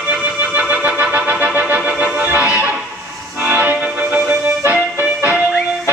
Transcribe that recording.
(no speech)